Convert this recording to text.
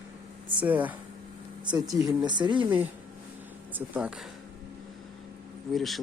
Це тігель не серійний. Це так. Вирішили.